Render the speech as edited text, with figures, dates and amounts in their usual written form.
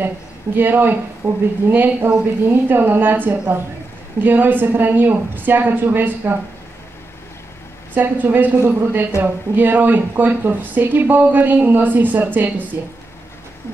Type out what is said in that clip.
Герой, обединител на нацията. Герой, съхранил всяка човешка добродетел. Герой, който всеки българин носи в сърцето си.